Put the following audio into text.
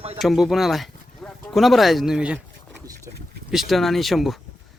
शंभू पण आलाय. कोणाबरोबर आहे नियोजन? पिस्टन आणि शंभू.